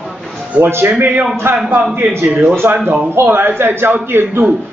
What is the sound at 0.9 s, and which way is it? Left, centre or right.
Speech, right.